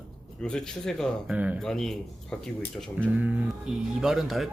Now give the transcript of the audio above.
요새 추세가 네. 많이 바뀌고 있죠, 점점. 이 이발은 다.